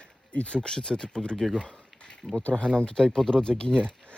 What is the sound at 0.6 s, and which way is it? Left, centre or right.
Speech, centre.